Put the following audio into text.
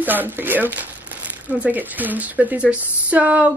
On for you once I get changed, but these are so